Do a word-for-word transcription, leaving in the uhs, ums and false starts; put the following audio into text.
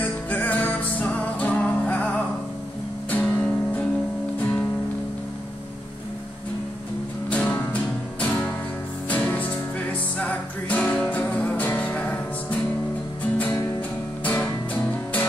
Them somehow. Face to face, I greet the past.